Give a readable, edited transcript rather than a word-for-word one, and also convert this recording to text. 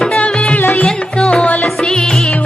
వేళ ఎంతో అలసి.